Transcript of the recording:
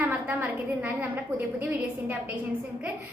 അമർത്താൻ മറക്കരുത്. എന്നാലും നമ്മുടെ പുതിയ പുതിയ വീഡിയോസിന്റെ അപ്ഡേഷൻസ് നിങ്ങൾക്ക്.